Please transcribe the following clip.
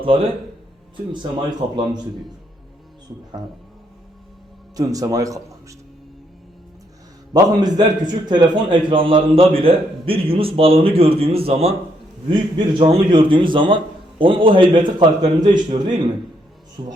Kanatları tüm semayı kaplamıştı diyor. Subhanallah. Tüm semayı kaplamıştı. Bakın bizler küçük telefon ekranlarında bile bir yunus balığını gördüğümüz zaman, büyük bir canlı gördüğümüz zaman onun o heybeti kalplerimize işliyor, değil mi?